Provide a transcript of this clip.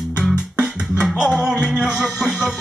О, у меня же.